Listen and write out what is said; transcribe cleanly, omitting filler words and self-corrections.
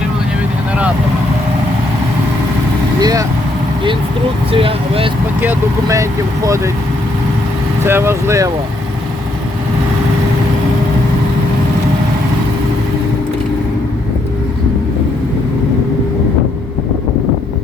Живлення від генератора. Є інструкція, весь пакет документів входить. Це важливо.